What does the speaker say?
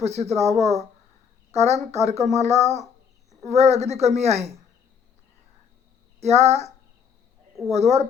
उपस्थित राहावं, कारण कार्यक्रमाला वेळ अगदी कमी आहे. या वधूवर.